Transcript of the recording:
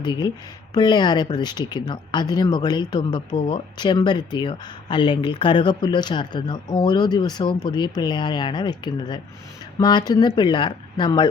പിള്ളയാറെ പ്രതിഷ്ഠിക്കുന്നു. അതിനു മുകളിൽ തുമ്പപ്പൂവോ ചെമ്പരത്തിയോ അല്ലെങ്കിൽ കറുകപ്പുല്ലോ ചാർത്തുന്നു. ഓരോ ദിവസവും പുതിയ പിള്ളയാരെയാണ് വെക്കുന്നത്. മാറ്റുന്ന പിള്ളാർ നമ്മൾ.